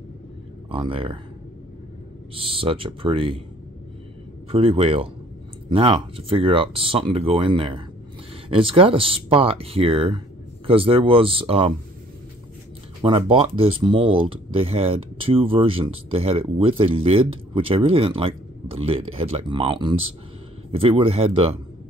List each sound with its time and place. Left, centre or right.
0.7 s speech: centre
2.3 s speech: centre
4.5 s speech: centre
13.0 s speech: centre